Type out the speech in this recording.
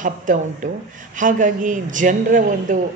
ಹಬ್ತಾ ಉಂಟು. ಹಾಗಾಗಿ ಜನರ ಒಂದು.